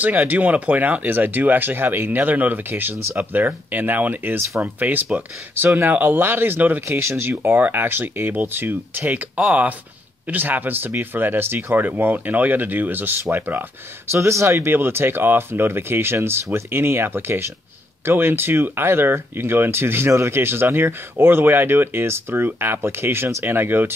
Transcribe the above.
Thing I do want to point out is I do actually have another notifications up there, and that one is from Facebook. So now a lot of these notifications you are actually able to take off. It just happens to be for that SD card, it won't, and all you got to do is just swipe it off. So this is how you'd be able to take off notifications with any application. Go into either, you can go into the notifications down here, or the way I do it is through applications, and I go